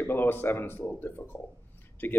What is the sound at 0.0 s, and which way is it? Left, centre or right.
A man's voice, left.